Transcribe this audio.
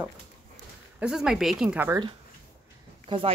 This is my baking cupboard because I